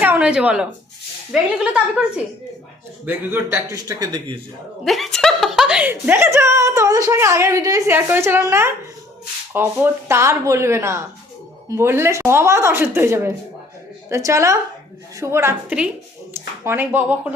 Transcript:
কেমন হয়েছে বলো? বেগনিগুলো তো আমি করেছি। বেগনিগুলো ট্যাকটিসটাকে দেখিয়েছে। দেখেছো দেখেছো, তোমাদের সঙ্গে আগের ভিডিও শেয়ার করেছিলাম না? খবর তার বলবে না, বললে মহাভারত অসুস্থ হয়ে যাবে। তো চলো, শুভরাত্রি। অনেক বক বক করলাম।